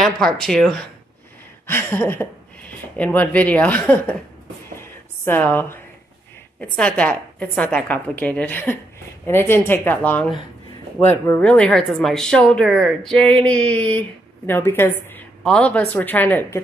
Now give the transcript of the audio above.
And part two in one video. So it's not that complicated. And it didn't take that long. What really hurts is my shoulder, Janie, you know, because all of us were trying to get